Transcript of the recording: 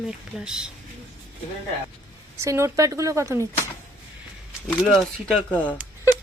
মেডপ্লাস। সেই নোটপ্যাডগুলো কত নিচ্ছে? এগুলো 80 টাকা।